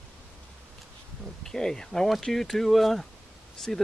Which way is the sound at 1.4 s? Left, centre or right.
Centre.